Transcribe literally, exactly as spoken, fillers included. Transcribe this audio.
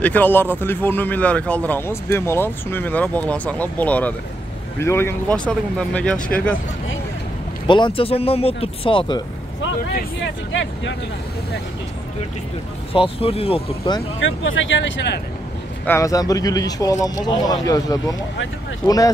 Ekranlarda telefon nomerlari qoldiramiz. Bemalol shu nomerlarga bog'lansanglar bo'laveradi. Videoligimizni boshladik, undan nimaga yaxshi kayfiyat. Balancha so'mdan bo'lib turibdi soati. to'rt yuz to'rt yuz. Soat to'rt yuz bo'lib turibdi. Ko'p bo'lsa kelishiladi. Ha, masalan, bir kunlik ish bo'ladigan bo'lsa, undan ham kelishiladi, to'g'rimi? Bu ne?